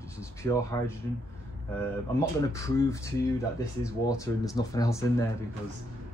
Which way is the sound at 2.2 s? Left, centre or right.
Centre.